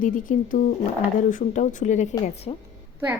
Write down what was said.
দিদি কিন্তু আদা রসুনটাও ছুলে রেখে গেছে। তো।